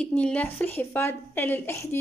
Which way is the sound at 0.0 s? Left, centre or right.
Centre.